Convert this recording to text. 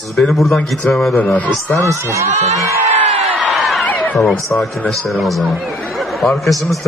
Benim buradan gitmeme döner. İster misiniz gitmeme? Tamam, sakinleşelim o zaman. Arkadaşımız.